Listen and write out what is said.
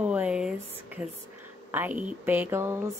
Always, because I eat bagels.